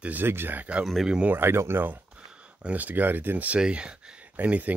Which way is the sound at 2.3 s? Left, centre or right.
Centre.